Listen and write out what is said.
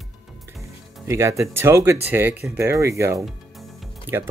We got the Togetic. There we go. We got the